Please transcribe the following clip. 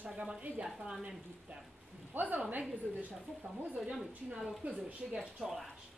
Egyáltalán nem hittem. Azzal a meggyőződéssel fogtam hozzá, hogy amit csinálok, közönséges csalás.